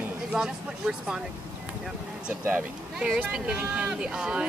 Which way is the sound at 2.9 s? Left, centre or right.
Centre.